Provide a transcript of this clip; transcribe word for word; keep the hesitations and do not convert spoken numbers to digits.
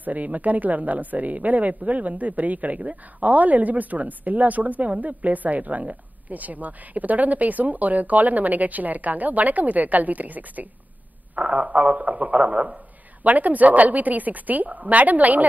சரி, மெக்கானிக்கலாக இருந்தாலும் சரி, வேலை வாய்ப்புகள் வந்து பெரிய கிடைக்குது. All eligible students, எல்லா ஸ்டூடெண்ட்ஸுமே வந்து பிளேஸ் ஆயிடுறாங்க. நிச்சயமா. இப்ப தொடர்ந்து பேசும் ஒரு காலர் நம்ம நிகழ்ச்சியில இருக்காங்க. வணக்கம், இது கல்வி three sixty. Hello madam. வணக்கம் சார், கல்வி three sixty madam லைன்ல.